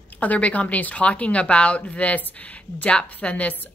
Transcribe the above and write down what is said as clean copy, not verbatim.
Other big companies talking about this depth and this